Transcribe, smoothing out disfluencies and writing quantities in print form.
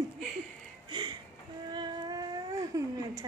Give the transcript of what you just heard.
अच्छा।